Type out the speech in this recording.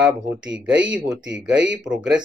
होती गई, होती गई, प्रोग्रेस।